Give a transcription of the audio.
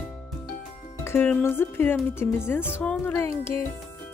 Kırmızı piramitimizin son rengi.